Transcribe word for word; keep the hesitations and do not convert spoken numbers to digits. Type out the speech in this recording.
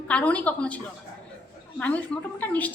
কারণই কখনো ছিল না। আমি মোটামুটি নিশ্চিত।